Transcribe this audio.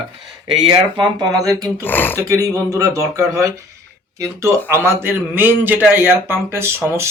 এই air pump আমাদের কিন্তু প্রত্যেকেরই বন্ধুরা দরকার হয়, কিন্তু আমাদের মেন যেটা এয়ার পাম্পের সমস্যা।